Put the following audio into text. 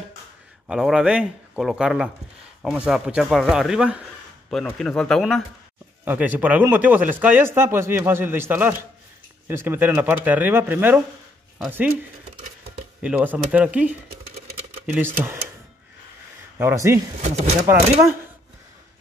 A la hora de colocarla, vamos a puchar para arriba. Bueno, aquí nos falta una. Ok, si por algún motivo se les cae esta, pues es bien fácil de instalar. Tienes que meter en la parte de arriba primero, así. Y lo vas a meter aquí. Y listo. Ahora sí, vamos a puchar para arriba.